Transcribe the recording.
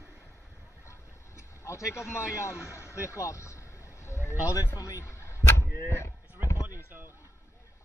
I'll take off my flip-flops. Hold it for me. Yeah. It's recording, so.